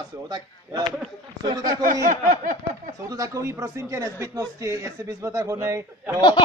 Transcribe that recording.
Jo, tak jsou to takový, prosím tě, nezbytnosti, jestli bys byl tak hodnej, jo.